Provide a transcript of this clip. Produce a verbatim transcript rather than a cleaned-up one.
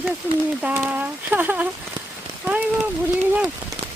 좋습니다. 아이고, 물이 그냥.